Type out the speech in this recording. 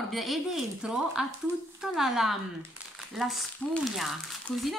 E dentro ha tutta la spugna, così.